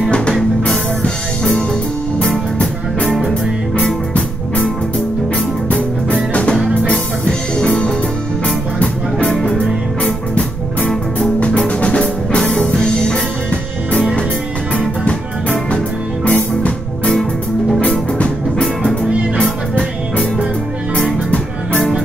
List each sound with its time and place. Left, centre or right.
0.7 s music: left
3.1 s music: centre
3.7 s music: left
7.2 s music: centre
9.4 s music: centre
11.6 s music: left
15.0 s music: left